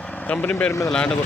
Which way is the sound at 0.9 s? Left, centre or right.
Centre.